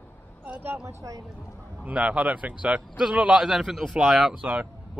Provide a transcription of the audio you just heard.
I doubt my trailer. No, I don't think so. Doesn't look like there's anything that'll fly out, so.